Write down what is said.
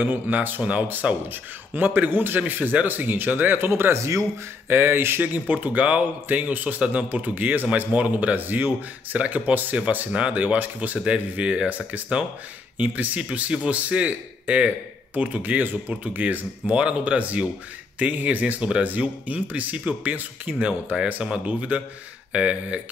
Nacional de Saúde. Uma pergunta já me fizeram é o seguinte: André, eu estou no Brasil e chego em Portugal, sou cidadã portuguesa, mas moro no Brasil, será que eu posso ser vacinada? Eu acho que você deve ver essa questão. Em princípio, se você é português ou português, mora no Brasil, tem residência no Brasil, em princípio eu penso que não, tá? Essa é uma dúvida.